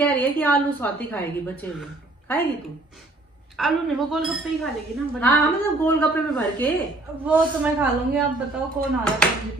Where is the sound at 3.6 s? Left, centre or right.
Centre.